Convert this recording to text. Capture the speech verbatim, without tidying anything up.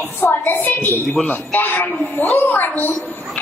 For the city. जल्दी बोलना। They had no money.